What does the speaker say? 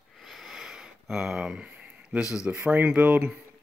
This is the frame build.